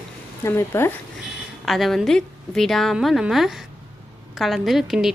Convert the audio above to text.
நம்ம இப்போ அதை வந்து விடாமல் நம்ம கலந்து கிண்டிட்டு.